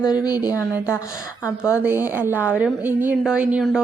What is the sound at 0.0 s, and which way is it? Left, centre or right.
Speech, left.